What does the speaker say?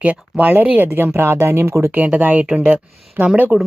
വളരെയധികം പ്രാധാന്യം കൊടുക്കേണ്ടതായിട്ടുണ്ട്. നമ്മുടെ.